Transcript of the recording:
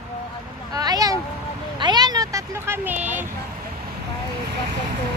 Oh, ayan. Ayan, oh, tatlo kami.